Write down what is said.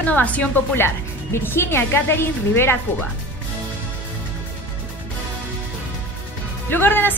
Renovación Popular, Virginia Catherine Rivera Cuba. Lugar de